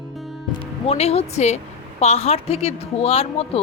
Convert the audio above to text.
মনে হচ্ছে পাহাড় থেকে ধোঁয়ার মতো।